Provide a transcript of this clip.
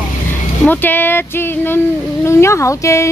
Một chế chị nó nhớ hậu chế.